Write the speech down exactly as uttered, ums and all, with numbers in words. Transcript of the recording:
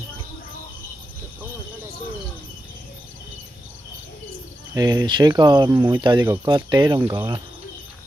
Ê, sẽ có mũi ta thì có có té trong có.